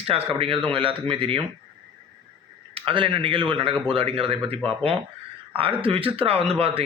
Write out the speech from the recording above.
Task அப்படிங்கிறது உங்கள் எல்லாத்துக்குமே தெரியும். அதில் என்ன நிகழ்வுகள் நடக்க போகுது அப்படிங்கிறத பற்றி பார்ப்போம். அடுத்து விசித்ரா வந்து.